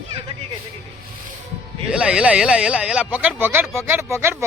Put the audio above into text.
એલા એલા એલા એલા એલા, પકડ પકડ પકડ પકડ.